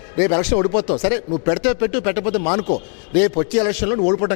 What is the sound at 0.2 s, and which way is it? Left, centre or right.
A man's voice, centre.